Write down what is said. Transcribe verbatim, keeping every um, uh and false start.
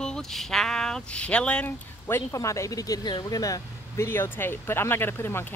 Child, chilling, waiting for my baby to get here. We're gonna videotape, but I'm not gonna put him on camera.